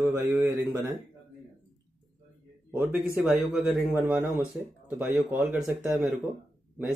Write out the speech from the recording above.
भाइयों ये रिंग बनाए। और भी किसी भाइयों को अगर रिंग बनवाना हो मुझसे तो भाइयों कॉल कर सकता है मेरे को। मैं।